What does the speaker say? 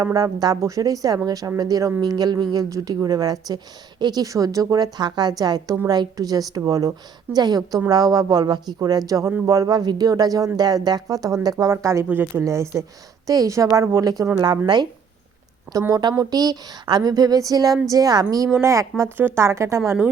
আমরা বসে রয়েছি, আমাদের সামনে দিয়ে এরকম মিঙ্গেল মিঙ্গেল জুটি ঘুরে বেড়াচ্ছে। এ কি সহ্য করে থাকা যায়? তোমরা একটু জাস্ট বলো। যাই হোক, তোমরাও বা বলবা কী করে, আর যখন বলবা ভিডিওটা যখন দেখবা তখন দেখবা আবার কালী পুজো চলে আসে। তো এইসব আর বলে কোনো লাভ নাই। তো মোটামুটি আমি ভেবেছিলাম যে আমি মনে হয় একমাত্র তারকাটা মানুষ।